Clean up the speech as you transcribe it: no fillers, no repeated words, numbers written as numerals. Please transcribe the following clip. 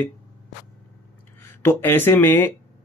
तो ऐसे में।